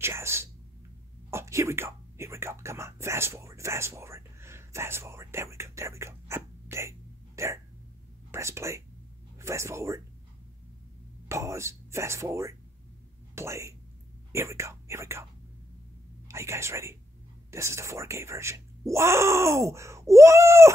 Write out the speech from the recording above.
Chess. Oh, here we go. Here we go. Come on. Fast forward, fast forward, fast forward. There we go. There we go. Up, there, there. Press play. Fast forward. Pause. Fast forward. Play. Here we go. Here we go. Are you guys ready? This is the 4K version. Whoa! Whoa!